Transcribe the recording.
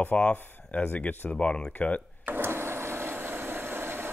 Off as it gets to the bottom of the cut.